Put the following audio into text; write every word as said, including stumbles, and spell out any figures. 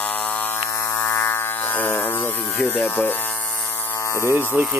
Uh, I don't know if you can hear that, but it is leaking.